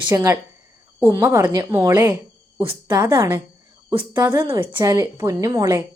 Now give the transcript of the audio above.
നിമിഷങ്ങൾ. ഉമ്മ പറഞ്ഞു, മോളെ ഉസ്താദാണ്. ഉസ്താദ് എന്ന് വെച്ചാൽ പൊന്നു മോളെ.